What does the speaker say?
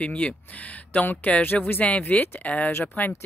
Mieux. Donc, je vous invite, je prends une petite